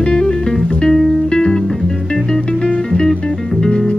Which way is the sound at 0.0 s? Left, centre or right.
Centre.